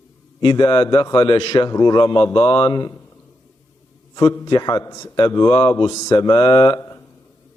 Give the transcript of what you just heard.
İzâ dehale şehru Ramazan futtihat ebvâbus semâ.